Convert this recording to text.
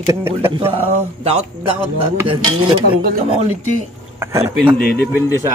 Punggol na to ah. Dakot, dakot, dakot. Hindi mo matanggal ka makulit eh. Depende, depende sa